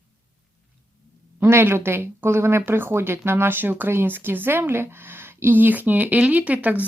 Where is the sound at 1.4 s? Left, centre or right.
Right.